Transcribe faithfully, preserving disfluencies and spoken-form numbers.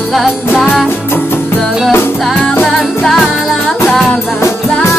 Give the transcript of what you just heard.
La la la la la la la la la la.